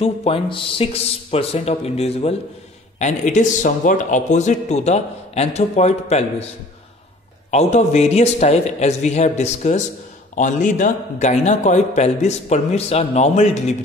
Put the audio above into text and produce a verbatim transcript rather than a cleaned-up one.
two point six percent of individual, and it is somewhat opposite to the anthropoid pelvis. Out of various types, as we have discussed, only the gynecoid pelvis permits a normal delivery.